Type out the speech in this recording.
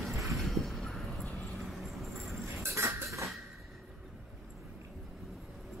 (no speech)